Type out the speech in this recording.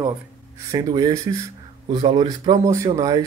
Sendo esses os valores promocionais.